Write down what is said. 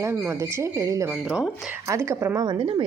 மொதச்சு வெளியில் வந்துடும். அதுக்கப்புறமா வந்து நம்ம.